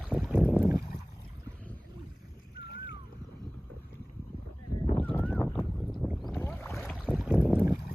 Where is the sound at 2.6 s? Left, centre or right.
Left.